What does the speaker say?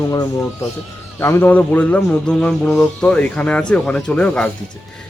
মধ্যমগ্রামে বন দপ্তর আছে। আমি তোমাদের বলে দিলাম মধ্যমগ্রাম বন দপ্তর এখানে আছে, ওখানে চলে গাছ দিচ্ছে।